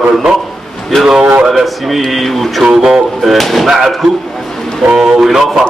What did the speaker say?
Iyadoo agaasimihii uu joogo macadku oo uu inoo.